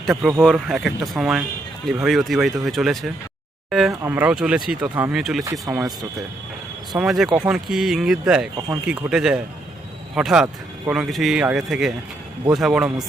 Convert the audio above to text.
একটা প্রহর, এক একটা সময় এভাবেই অতিবাহিত হয়ে চলেছে। আমরাও চলেছি তথা আমিও চলেছি সময়ের স্রোতে। সময় যে কখন কি ইঙ্গিত দেয়, কখন কি ঘটে যায়, হঠাৎ কোনো কিছুই আগে থেকে বোঝা বড় মুশকিল।